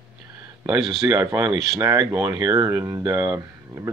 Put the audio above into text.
Nice to see I finally snagged one here, and I've been